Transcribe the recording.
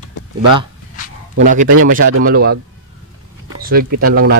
Diba? Kung nakita nyo masyado maluwag, so higpitan lang natin.